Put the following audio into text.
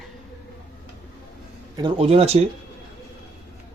এটার ওজন আছে।